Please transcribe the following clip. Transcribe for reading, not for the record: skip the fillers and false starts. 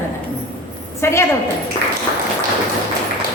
ಸರಿಯಾದ ಉತ್ತರ.